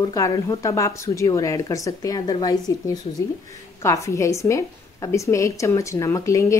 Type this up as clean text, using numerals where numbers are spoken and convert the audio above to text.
और कारण हो तब आप सूजी और ऐड कर सकते हैं, अदरवाइज़ इतनी सूजी काफ़ी है इसमें। अब इसमें 1 चम्मच नमक लेंगे।